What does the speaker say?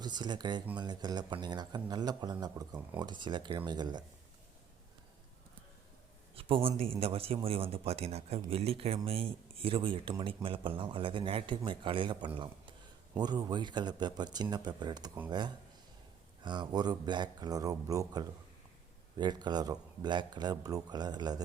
ஒரு சில கிழமைகளில் பண்ணிங்கனாக்கா நல்ல பலனாக கொடுக்கும். ஒரு சில கிழமைகளில். இப்போ வந்து இந்த வசிய முறை வந்து பார்த்தீங்கன்னாக்கா வெள்ளிக்கிழமை இரவு 8 மணிக்கு மேலே பண்ணலாம், அல்லது ஞாயிற்றுக்கிழமை காலையில் பண்ணலாம். ஒரு white colour paper, சின்ன பேப்பர் எடுத்துக்கோங்க. ஒரு black கலரோ blue கலரோ red கலரோ, black colour blue colour அல்லது.